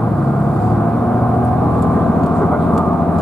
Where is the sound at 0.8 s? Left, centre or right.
Centre.